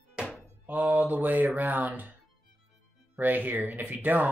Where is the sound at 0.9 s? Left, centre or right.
Right.